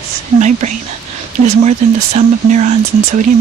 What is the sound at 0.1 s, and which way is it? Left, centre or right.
Speech, right.